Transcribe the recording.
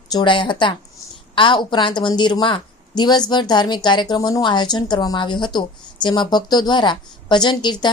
જોડાયા હતા. આ ઉપરાંત મંદિરમાં દિવસભર ધાર્મિક કાર્યક્રમોનું આયોજન કરવામાં આવ્યું હતું, જેમાં ભક્તો દ્વારા ભજન કીર્તન.